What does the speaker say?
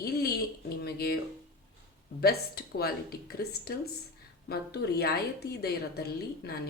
ಇಲ್ಲಿ ನಿಮಗೆ best quality crystals ಮತ್ತು ರಿಯಾಯಿತಿ ದರದಲ್ಲಿ ನಾನು.